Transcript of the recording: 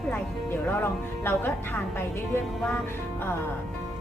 เป็นไรเดี๋ยวเราลองเราก็ทานไปเรื่อยๆเพราะว่า